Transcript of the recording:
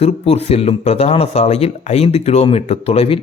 திருப்பூர் செல்லும் பிரதான சாலையில் 5 கிலோமீட்டர் தொலைவில்.